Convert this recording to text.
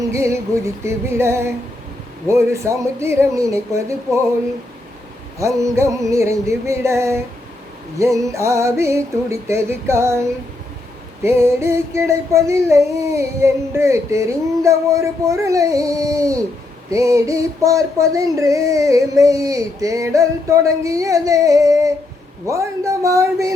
குதித்து விட ஒரு சமுத்திரம் நினைப்பது போல் அங்கம் நிறைந்துவிட என் ஆவி துடித்தது கான். தேடி கிடைப்பதில்லை என்று தெரிந்த ஒரு பொருளை தேடி பார்ப்பதென்று மெய் தேடல் தொடங்கியதே. வாழ்ந்த வாழ்வில்.